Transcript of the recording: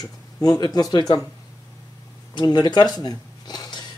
Ну, это настойка именно лекарственная.